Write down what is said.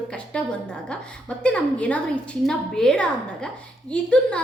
ಕಷ್ಟ ಬಂದಾಗ ಮತ್ತು ನಮ್ಗೆ ಏನಾದರೂ ಈ ಚಿನ್ನ ಬೇಡ ಅಂದಾಗ ಇದನ್ನು.